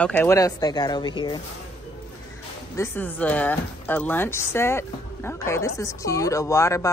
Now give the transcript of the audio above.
Okay, what else they got over here? This is a lunch set. Okay, this is cute. A water bottle.